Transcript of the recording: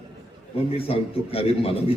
मग मी सांगतो का रे मला.